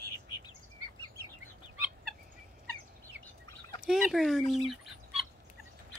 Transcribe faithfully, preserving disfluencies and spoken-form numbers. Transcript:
Hey, Brownie.